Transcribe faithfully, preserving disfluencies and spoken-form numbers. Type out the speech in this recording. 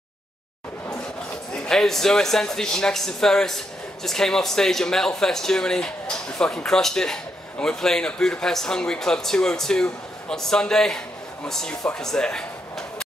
Hey, this is O S Entity from Nexus and Ferris. Just came off stage at Metal Fest Germany and fucking crushed it. And we're playing at Budapest Hungary Club two oh two on Sunday, and we'll see you fuckers there.